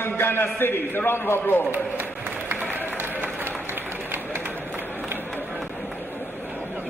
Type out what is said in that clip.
Ghana cedis. A round of applause.